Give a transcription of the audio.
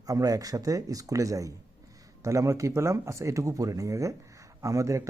আমরা একসাথে স্কুলে যাই। তাহলে আমরা কী পেলাম? আচ্ছা, এটুকু পড়ে নিই আগে। আমাদের একটা।